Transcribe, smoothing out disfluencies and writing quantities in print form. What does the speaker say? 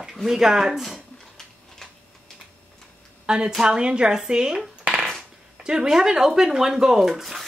We got an Italian dressing. Dude, we haven't opened one gold.